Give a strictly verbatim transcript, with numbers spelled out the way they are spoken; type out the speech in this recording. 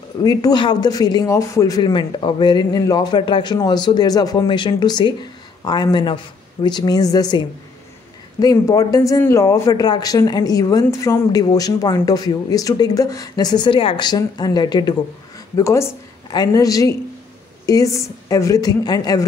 We too have the feeling of fulfillment, uh, wherein in law of attraction also there's an affirmation to say I am enough, which means the same. The importance in law of attraction and even from devotion point of view is to take the necessary action and let it go, because energy is everything and everything.